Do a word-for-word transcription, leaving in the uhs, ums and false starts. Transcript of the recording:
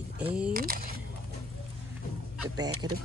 Egg, the back of the